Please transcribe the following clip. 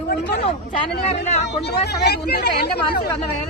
ഉന്തുന്നു ചാനലുകാരെല്ലാം കൊണ്ടുപോയ സമയത്ത് ഉന്തിയപ്പോ എന്റെ മനസ്സിൽ വന്ന വേദന.